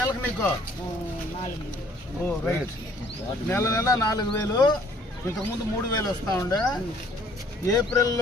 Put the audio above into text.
నెలకు నీకు? ఓ రైట్. నెల నెల 4,000. ఇంతకుముందు 3,000 వస్తా ఉండే. ఏప్రిల్.